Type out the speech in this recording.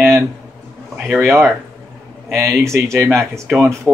And here we are. And you can see JMac is going for